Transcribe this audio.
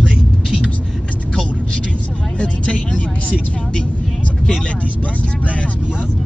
Play for keeps. That's the code of the streets. Hesitating, you be 6 feet deep. So I can't let these busters blast me up.